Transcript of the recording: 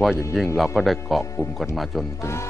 พาะอย่างยิ่งเราก็ได้เกาะกลุ่มกันมาจนถึง